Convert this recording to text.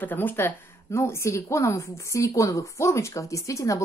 Потому что, ну, силиконом в силиконовых формочках действительно